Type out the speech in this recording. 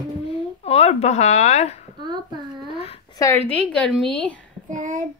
और बहार, सर्दी गर्मी।